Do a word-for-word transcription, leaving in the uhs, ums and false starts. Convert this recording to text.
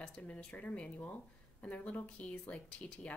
Administrator Manual, and they're little keys like T T